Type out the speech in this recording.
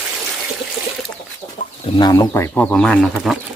เติมน้ำลงไปพอประมาณนะครับเนาะ